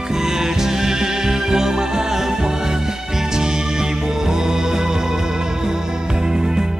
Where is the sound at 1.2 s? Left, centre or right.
Centre.